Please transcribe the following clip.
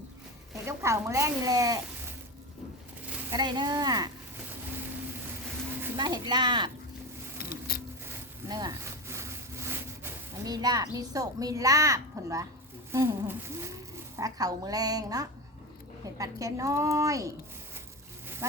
เฮ็ดกับข้าวมื้อแลงนี่แหละ ก็ได้เนื้อ สิมาเฮ็ดลาบ เนื้อ มันมีลาบ มีโชค มีลาภ เพิ่นว่า พาข้าวมื้อแลงเนาะ เฮ็ดปัดแขนน้อย